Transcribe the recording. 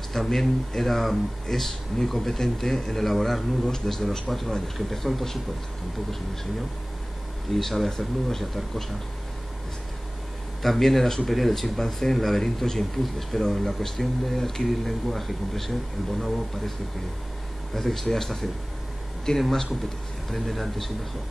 También es muy competente en elaborar nudos desde los 4 años, que empezó él por su cuenta, tampoco se le enseñó, y sabe hacer nudos y atar cosas, etc. También era superior el chimpancé en laberintos y en puzzles, pero en la cuestión de adquirir lenguaje y comprensión, el bonobo parece que esto ya está cerca. Tienen más competencia, aprenden antes y mejor.